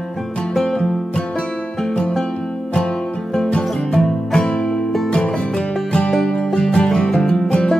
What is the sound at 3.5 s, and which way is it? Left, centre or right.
Music, centre.